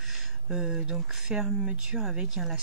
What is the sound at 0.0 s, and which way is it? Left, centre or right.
Speech, centre.